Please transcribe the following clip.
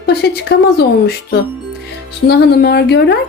Başa çıkamaz olmuştu. Suna Hanım örgü örerken